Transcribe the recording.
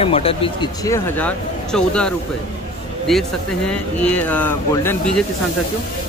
मटर बीज की 6014 रुपये। देख सकते हैं ये गोल्डन बीज है किसान साथियों।